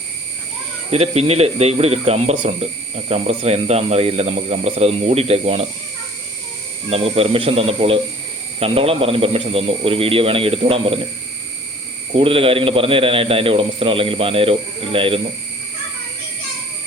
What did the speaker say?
ഇതിന്റെ പിന്നിൽ ദേ ഇവിടെ ഒരു കംപ്രസറുണ്ട്. ആ കംപ്രസർ എന്താണെന്നറിയില്ല. നമുക്ക് കംപ്രസർ അത് മൂടിയിട്ടേക്കുവാണ്. നമുക്ക് പെർമിഷൻ തന്നപ്പോൾ കണ്ടോളാൻ പറഞ്ഞ് പെർമിഷൻ തന്നു. ഒരു വീഡിയോ വേണമെങ്കിൽ എടുത്തോളാൻ പറഞ്ഞു. കൂടുതൽ കാര്യങ്ങൾ പറഞ്ഞു തരാനായിട്ട് അതിന്റെ ഉടമസ്ഥനോ അല്ലെങ്കിൽ മാനേജരോ ഇല്ലായിരുന്നു.